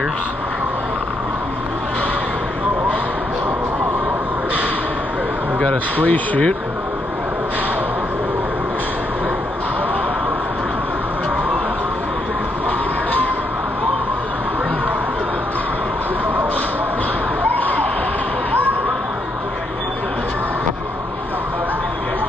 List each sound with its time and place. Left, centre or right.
6.0 s speech: left